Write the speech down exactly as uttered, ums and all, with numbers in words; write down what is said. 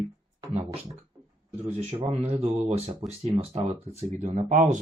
навушник. Друзі, щоб вам не довелося постійно ставити це відео на паузу.